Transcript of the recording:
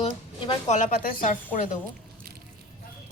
এবার কলা পাতায় সার্ভ করে দেবো।